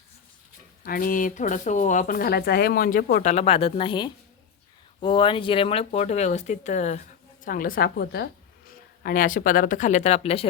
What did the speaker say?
आणि थोडंसं ओवा पण घालायचं आहे, म्हणजे पोटाला बाधत नाही. ओवा आणि जिऱ्यामुळे पोट व्यवस्थित चांगलं साफ होतं आणि असे पदार्थ खाल्ले तर आपल्या.